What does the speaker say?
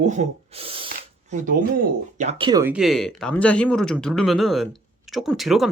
너무 약해요. 이게 남자 힘으로 좀 누르면은 조금 들어갑니다.